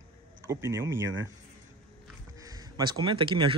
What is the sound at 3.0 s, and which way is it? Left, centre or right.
Speech, centre.